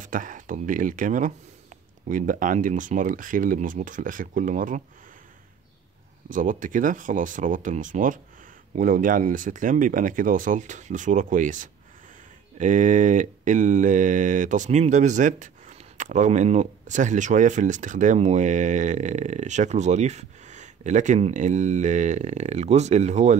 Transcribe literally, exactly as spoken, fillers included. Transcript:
افتح تطبيق الكاميرا ويتبقى عندي المسمار الأخير اللي بنظبطه في الآخر كل مرة. ظبطت كده خلاص، ربطت المسمار، ولو دي على ال slit lamp يبقى أنا كده وصلت لصورة كويسة. آه، التصميم ده بالذات رغم انه سهل شوية في الاستخدام وشكله ظريف، لكن الجزء اللي هو.